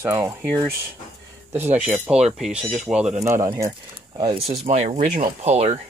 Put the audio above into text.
So this is actually a puller piece. I just welded a nut on here. This is my original puller.